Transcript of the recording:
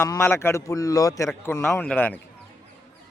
అమ్మల కడుపుల్లో తిరగకుండా ఉండడానికి.